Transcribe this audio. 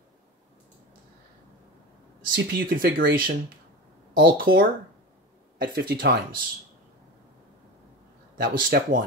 CPU configuration, all core at 50 times. That was step one.